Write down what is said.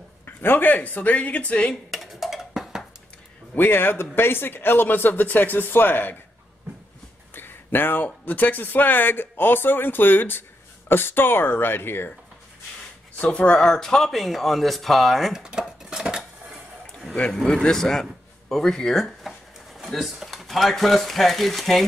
Okay, so there you can see we have the basic elements of the Texas flag. Now, the Texas flag also includes a star right here. So for our topping on this pie, I'm going to move this out over here. This pie crust package came